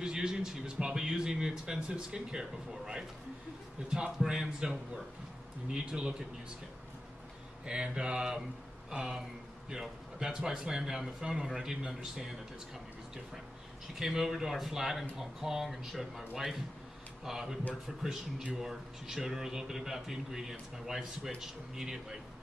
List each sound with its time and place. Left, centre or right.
0.0 s a man's voice: centre
7.6 s a man's voice: centre
13.9 s speech: centre
18.6 s a man's voice: centre